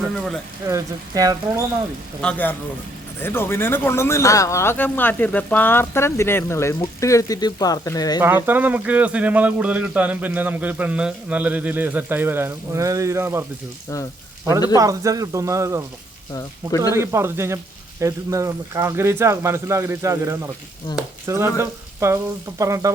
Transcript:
പോലെ. ക്യാരക്ടറോട് വന്നാൽ മതി. ആ ക്യാരക്ടറോട് അതേ ടൊവിനോനെ കൊണ്ടുവന്നില്ലേ? ആകെ മാറ്റിയിരുന്നത് പ്രാർത്ഥന എന്തിനായിരുന്നുള്ളത്? മുട്ട് കെടുത്തിട്ട് പ്രാർത്ഥന. പ്രാർത്ഥന നമുക്ക് സിനിമ കൂടുതൽ കിട്ടാനും പിന്നെ നമുക്കൊരു പെണ്ണ് നല്ല രീതിയിൽ സെറ്റായി വരാനും അങ്ങനെ രീതിയിലാണ് പ്രാർത്ഥിച്ചത്. അവിടെ പ്രാർത്ഥിച്ചാൽ കിട്ടുന്ന അർത്ഥം. മുട്ടിറങ്ങി പ്രാർത്ഥിച്ചു കഴിഞ്ഞാൽ ആഗ്രഹിച്ച മനസ്സിലാഗ്രഹിച്ച ആഗ്രഹം നടക്കും. ചെറുതായിട്ട് പറഞ്ഞിട്ട്.